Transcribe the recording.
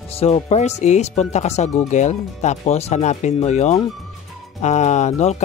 So first is punta ka sa Google, tapos hanapin mo yung